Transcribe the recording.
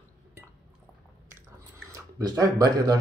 Представь, батя.